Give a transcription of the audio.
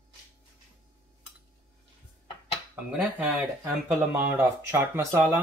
I'm gonna add ample amount of chaat masala.